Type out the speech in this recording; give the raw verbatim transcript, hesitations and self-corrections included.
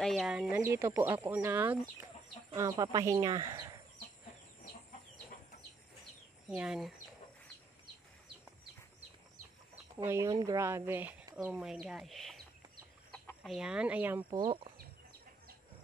Ayan, nandito po ako nag uh, papahinga. Ayan. Ngayon, grabe. Oh my gosh. Ayan, ayan po.